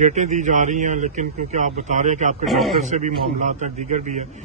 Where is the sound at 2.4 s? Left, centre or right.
Centre.